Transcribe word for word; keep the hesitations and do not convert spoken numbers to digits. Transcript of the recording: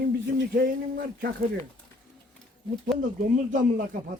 Bizim Hüseyin'in var Çakır'ı. Mutlu da domuz damla kapat.